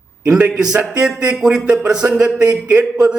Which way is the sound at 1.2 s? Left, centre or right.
Centre.